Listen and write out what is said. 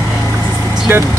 The